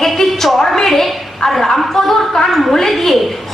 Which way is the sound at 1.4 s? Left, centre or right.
Left.